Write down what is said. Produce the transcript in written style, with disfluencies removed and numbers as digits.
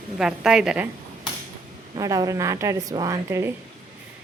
ಬರ್ತಾ ಇದ್ದಾರೆ ನೋಡು, ಅವ್ರನ್ನ ಆಟ ಆಡಿಸುವ ಅಂಥೇಳಿ.